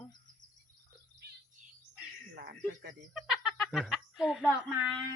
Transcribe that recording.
หลานเพิ่นก็ดี ปลูกดอกไม้